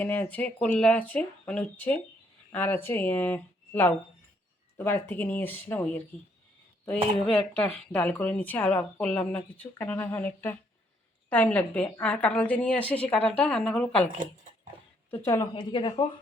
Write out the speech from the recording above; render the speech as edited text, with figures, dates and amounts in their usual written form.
এখানে আছে করলা আছে, মানে উচ্ছে, আর আছে লাউ। তো বাড়ির থেকে নিয়ে এসেছিলাম ওই আর কি। তো এইভাবে একটা ডাল করে নিচ্ছি, আর করলাম না কিছু, কেননা অনেকটা টাইম লাগবে। আর কাঁঠাল যে নিয়ে আসে সেই কাঁঠালটা রান্না করবো কালকে। তো চলো এদিকে দেখো।